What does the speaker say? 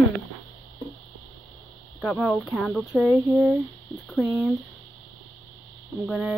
Got my old candle tray here. It's cleaned. I'm gonna